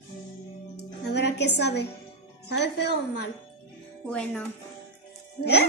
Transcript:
A ver a qué sabe. ¿Sabe feo o mal? Bueno. ¿Eh?